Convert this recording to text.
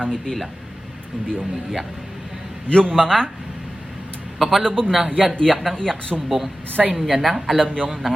Nakangiti lang, hindi umiiyak. Yung mga papalubog na, yan, iyak ng iyak, sumbong, sign niya ng alam nyong.